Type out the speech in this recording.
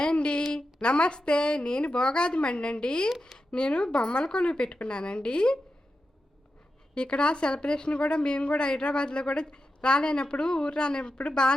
అండి, నమస్తే. నేను భోగాది మండండి. నేను బొమ్మల కొలువు పెట్టుకున్నానండి. ఇక్కడ సెలబ్రేషన్ కూడా మేము కూడా హైదరాబాద్లో కూడా రాలేనప్పుడు, ఊరు రాలేనప్పుడు బాగా.